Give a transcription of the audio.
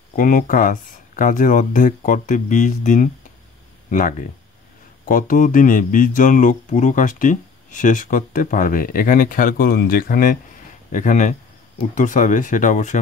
কোনো কাজের অর্ধেক করতে 20 দিন লাগে, কত দিনে 20 জন লোক পুরো কাজটি শেষ করতে পারবে? এখানে খেয়াল করুন, যেখানে এখানে উত্তর চাবে সেটা অবশ্যই।